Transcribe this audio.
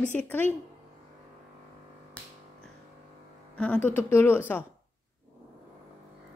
Bisa kering. Tutup dulu so.